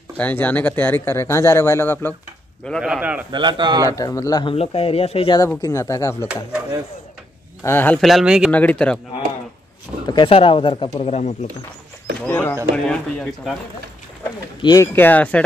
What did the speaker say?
कहीं जाने का तैयारी कर रहे हैं। कहाँ जा रहे हैं भाई लोग आप लोग? बेलाटाड़। मतलब हम लोग का एरिया से ही ज़्यादा बुकिंग आता है क्या आप लोग का? हाल फिलहाल में ही नगड़ी तरफ। तो कैसा रहा उधर का प्रोग्राम आप लोग का? ये क्या सेट?